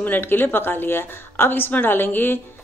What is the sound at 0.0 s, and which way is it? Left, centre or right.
Speech, left.